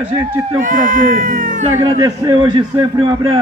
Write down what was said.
A gente tem o prazer de agradecer hoje sempre. Um abraço.